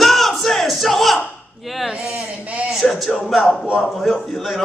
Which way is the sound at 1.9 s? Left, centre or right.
Centre.